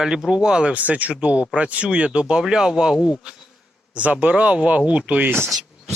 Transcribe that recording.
Калібрували, все чудово працює, додавав вагу, забирав вагу, то есть.